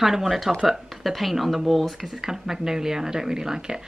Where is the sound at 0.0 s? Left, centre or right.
Centre.